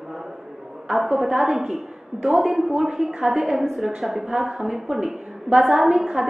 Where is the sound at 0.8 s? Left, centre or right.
Centre.